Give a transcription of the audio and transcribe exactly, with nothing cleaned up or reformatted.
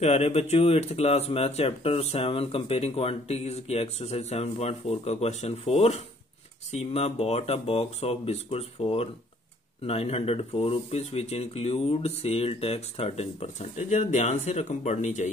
प्यारे बच्चों, eighth class math chapter seven comparing quantities की exercise seven point four का question four. Seema bought a box of biscuits for nine hundred four rupees which include sale tax thirteen percent. जरा ध्यान से रकम पढ़नी चाहिए।